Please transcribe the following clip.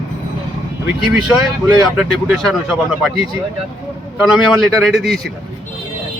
আমি কি বিষয় বলে আপনার ডেপুটেশন ওইসব আমরা পাঠিয়েছি, কারণ আমি আমার লেটার হেডে দিয়েছিলাম।